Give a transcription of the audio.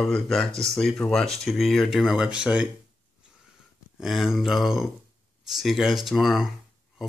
Probably back to sleep or watch TV or do my website. And I'll see you guys tomorrow.